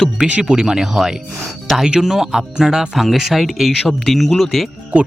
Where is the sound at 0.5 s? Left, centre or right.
Right.